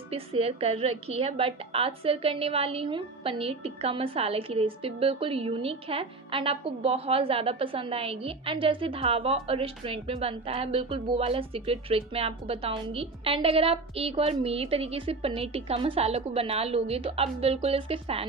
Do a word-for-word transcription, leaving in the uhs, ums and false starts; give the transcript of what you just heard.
Share कर रखी है, बट आज शेयर करने वाली हूँ पनीर टिक्का मसाला की रेसिपी। बिल्कुल यूनिक है एंड आपको बहुत ज़्यादा पसंद आएगी। एंड जैसे ढाबा और रेस्टोरेंट में बनता है बिल्कुल वो वाला सीक्रेट ट्रिक मैं आपको बताऊंगी। एंड अगर आप एक बार मेरी तरीके से पनीर टिक्का मसाला को बना लोगे तो आप बिल्कुल इसके फ़ैन।